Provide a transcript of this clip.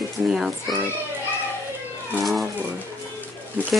From the outside. Oh boy. Okay.